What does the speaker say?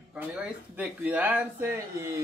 Conmigo es de cuidarse y.